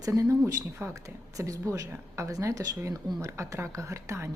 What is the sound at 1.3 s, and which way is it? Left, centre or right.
A woman's voice, right.